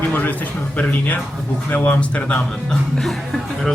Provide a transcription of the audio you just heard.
Mimo że jesteśmy w Berlinie, buchnęło Amsterdamem.